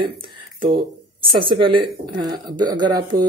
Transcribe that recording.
तो सबसे पहले अगर आप